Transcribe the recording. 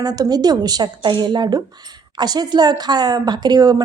तुम्ही देऊ शकता हे लाडू. असेच भाकरी.